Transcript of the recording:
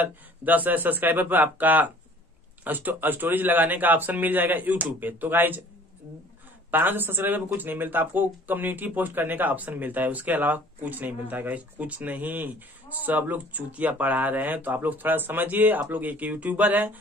10,000 subscriber पर आपका storage लगाने का ऑप्शन मिल जाएगा यूट्यूब पे। तो गाइज 500 सब्सक्राइबर पर कुछ नहीं मिलता, आपको कम्युनिटी पोस्ट करने का ऑप्शन मिलता है, उसके अलावा कुछ नहीं मिलता है गाइस, कुछ नहीं। सब लोग चूतिया पढ़ा रहे हैं, तो आप लोग थोड़ा समझिए, आप लोग एक यूट्यूबर है।